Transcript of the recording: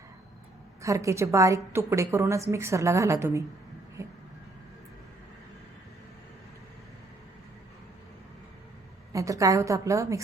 खारकेचे बारीक तुकडे करूनच मिक्सरला घाला तुम्ही, नाहीतर काय होतं आपलं.